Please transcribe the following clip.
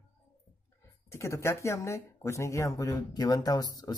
ठीक है, तो क्या किया हमने, कुछ नहीं किया, हमको जो गिवन था उस